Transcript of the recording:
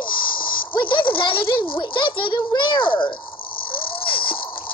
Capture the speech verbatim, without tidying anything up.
Wait, that's not even, that's even rarer.